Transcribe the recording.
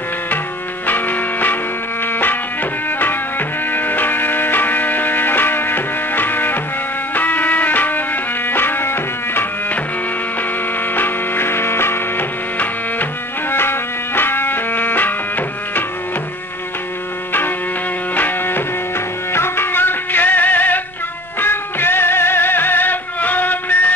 चुपके चुपके रोने।